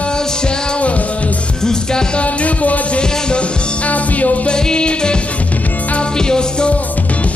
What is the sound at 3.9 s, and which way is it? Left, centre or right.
Music, left.